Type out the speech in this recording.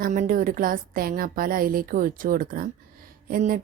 നമ്മുടെ ഒരു ഗ്ലാസ് തേങ്ങാപ്പാൽ അതിലേക്ക് ഒഴിച്ചു കൊടുക്കണം. എന്നിട്ട്